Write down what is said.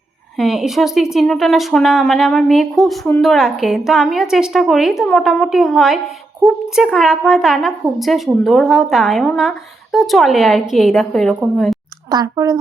হ্যাঁ, এই স্বস্তিক চিহ্নটা না সোনা, মানে আমার মেয়ে খুব সুন্দর আঁকে, তো আমিও চেষ্টা করি, তো মোটামুটি হয়। খুব যে খারাপ হয় তা না, খুব যে সুন্দর হয় তাইও না, তো চলে আর কি। এই দেখো এরকম হয়ে। তারপরে।